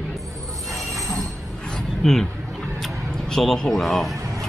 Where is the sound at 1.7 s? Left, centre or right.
Centre.